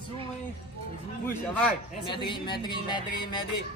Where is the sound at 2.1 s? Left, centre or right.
Centre.